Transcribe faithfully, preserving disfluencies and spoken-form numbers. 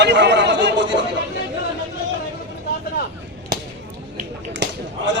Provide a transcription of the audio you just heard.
আমাদের উপস্থিত আমাদের।